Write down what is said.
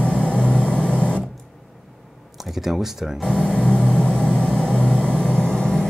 Aqui tem algo estranho.